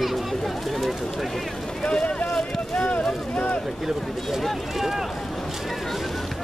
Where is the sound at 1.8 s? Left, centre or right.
Left.